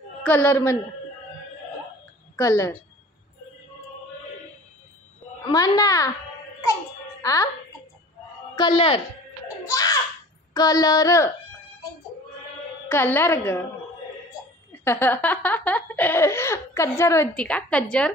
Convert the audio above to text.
Colour म्हण, colour म्हण ना. आ colour colour colour ग. कज्जर होती का कज्जर?